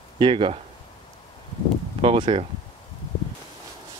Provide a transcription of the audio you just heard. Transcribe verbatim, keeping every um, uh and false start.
얘가 봐보세요.